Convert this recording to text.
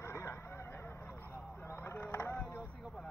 Se la mete doblada y yo sigo para.